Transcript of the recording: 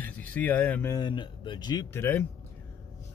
As you see, I am in the Jeep today.